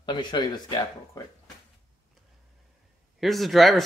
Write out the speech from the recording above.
Let me show you this gap real quick. Here's the driver's